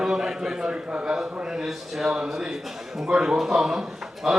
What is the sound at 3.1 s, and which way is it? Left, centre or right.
A man's voice, centre.